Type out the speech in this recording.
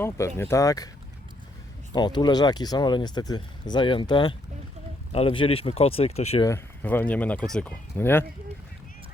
No, pewnie tak. O, tu leżaki są, ale niestety zajęte. Ale wzięliśmy kocyk, to się walniemy na kocyku, no nie?